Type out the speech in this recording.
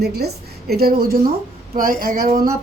Necklace. এটার ওজনও প্রায় 11 আনা।